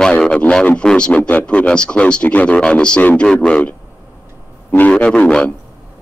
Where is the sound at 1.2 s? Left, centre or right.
Left.